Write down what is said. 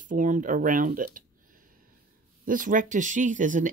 Formed around it. This rectus sheath is an